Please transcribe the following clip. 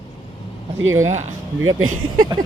Ah, sige, ikaw na nga. Bigat eh.